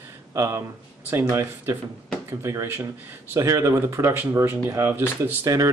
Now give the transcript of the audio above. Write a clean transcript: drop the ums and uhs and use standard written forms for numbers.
Same knife, different configuration. So here with the production version, you have just the standard.